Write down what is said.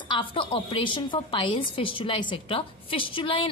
After operation for piles, fistula, etc. Fistula in